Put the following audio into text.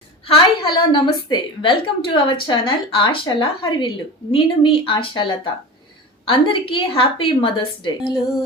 Hi, hello, నమస్తే. Welcome to our channel ఆశల హరివిల్లు. నేను మీ ఆశాలత. అందరికీ happy mother's day.